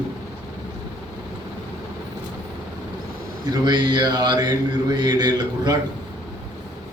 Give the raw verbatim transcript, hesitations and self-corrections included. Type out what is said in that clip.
ఇరవై ఆరేళ్ళు, ఇరవై ఏడేళ్ల కుర్రాడు.